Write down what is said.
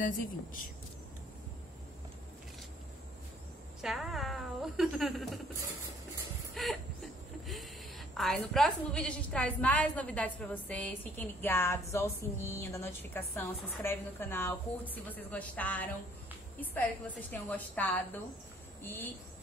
220. Tchau! Aí, no próximo vídeo a gente traz mais novidades pra vocês. Fiquem ligados, ó o sininho da notificação, se inscreve no canal, curte se vocês gostaram. Espero que vocês tenham gostado. E